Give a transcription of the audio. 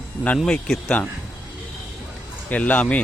நன்மைக்குத்தான். எல்லாமே.